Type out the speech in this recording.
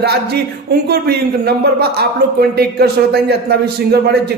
राज जी, उनको भी उनका नंबर बा, आप लोग कांटेक्ट कर सकते हैं। जितना भी सिंगर बाड़े।